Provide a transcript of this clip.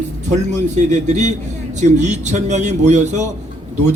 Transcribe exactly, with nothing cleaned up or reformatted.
젊은 세대들이 지금 이천 명이 모여서 노